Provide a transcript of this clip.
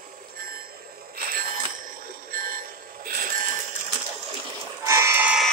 (no speech)